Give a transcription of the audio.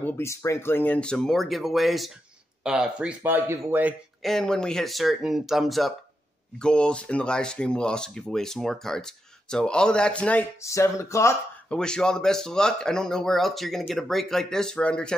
We'll be sprinkling in some more giveaways, free spot giveaway, and when we hit certain thumbs up goals in the live stream, we'll also give away some more cards. So all of that tonight, 7 o'clock. I wish you all the best of luck. I don't know where else you're going to get a break like this for under